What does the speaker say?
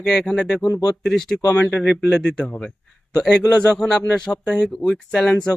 এখানে দেখুন 32টি কমেন্টের রিপ্লাই দিতে হবে। তো এগুলো যখন আপনার সাপ্তাহিক উইক চ্যালেঞ্জ।